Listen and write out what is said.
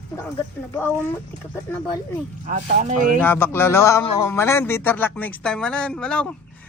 Kagat na ba? Awan mo, ti kagat na balat ni. Ata na eh. Nabaklalawa mo manan, better luck next time manan. Malaw.